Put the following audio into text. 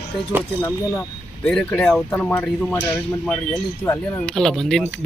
ಕೈ ಜೋಡಿಸ್ತೀವಿ. ನಮಗೇನು ಬೇರೆ ಕಡೆ ಅವತನ ಮಾಡ್ರಿ, ಇದು ಮಾಡ್ರಿ, ಅರೇಂಜ್ಮೆಂಟ್ ಮಾಡ್ರಿ, ಎಲ್ಲಿ ಇರ್ತೀವಿ ಅಲ್ಲೇ ನಾವು. ಅಲ್ಲ, ಬಂದಿನ.